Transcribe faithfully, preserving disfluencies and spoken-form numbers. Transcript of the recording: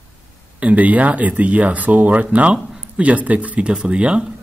And the year is the year. So right now we just take figures for the year.